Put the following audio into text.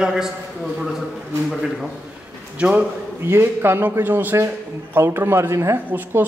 आगे थोड़ा सा जूम करके दिखाऊं, जो ये कानों के जो से आउटर मार्जिन है उसको।